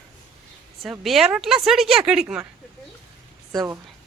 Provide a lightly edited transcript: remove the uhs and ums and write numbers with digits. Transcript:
જો બે રોટલા સડી ગયા ઘડીકમાં. જવો.